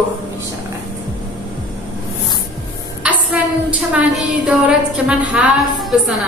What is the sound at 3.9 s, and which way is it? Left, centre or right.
Speech, centre.